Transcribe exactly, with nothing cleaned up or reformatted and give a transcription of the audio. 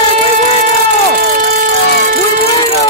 ¡Muy bueno! ¡Muy bueno!